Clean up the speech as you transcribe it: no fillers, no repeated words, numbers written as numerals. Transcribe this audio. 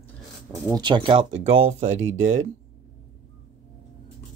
We'll check out the Golf that he did.